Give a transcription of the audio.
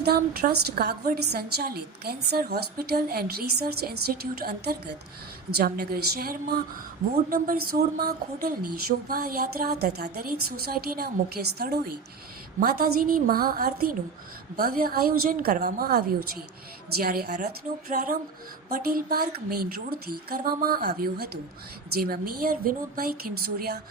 ધામ trust Kagvad સંચાલિત Cancer Hospital and Research Institute અંતર્ગત જામનગર શહેરમાં વોર્ડ નંબર 16માં ખોડલની શોભાયાત્રા તથા દરેક સોસાયટીના મુખ્ય સ્થળોએ માતાજીની મહાઆરતીનું ભવ્ય આયોજન કરવામાં આવ્યું છે. જ્યારે આ રથનો પ્રારંભ પટેલ પાર્ક મેઇન રોડથી કરવામાં આવ્યો હતો, જેમાં મેયર વિનોદભાઈ ખીમસુરિયા.